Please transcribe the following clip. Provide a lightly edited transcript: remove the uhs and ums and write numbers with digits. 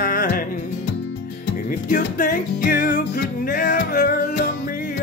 And if you think you could never love me.